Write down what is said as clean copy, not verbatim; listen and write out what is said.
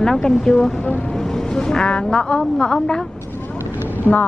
Nấu canh chua. À, ngò ôm đâu? Ngò.